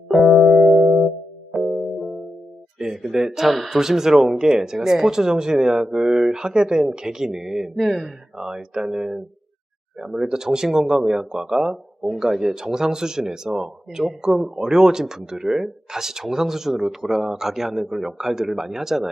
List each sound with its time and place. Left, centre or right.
0.3 s music: centre
2.7 s a man's voice: centre